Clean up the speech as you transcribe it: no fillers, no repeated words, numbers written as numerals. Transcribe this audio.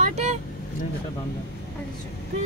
नहीं बेटा, बंद है। अच्छा।